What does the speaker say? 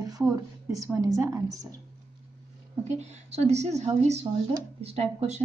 4. This one is the answer. Okay, so this is how we solve this type question.